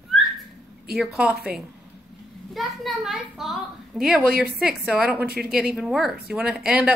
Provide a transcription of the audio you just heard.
You're coughing. That's not my fault. Yeah, well, you're sick, so I don't want you to get even worse. You want to end up